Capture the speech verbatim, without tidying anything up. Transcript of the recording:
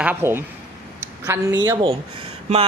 ครับผม คันนี้ครับผมมา